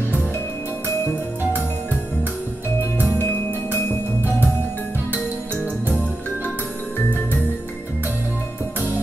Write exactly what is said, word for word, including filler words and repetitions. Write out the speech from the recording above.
(no speech)